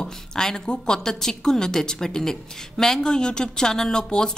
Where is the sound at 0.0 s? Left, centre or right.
Centre.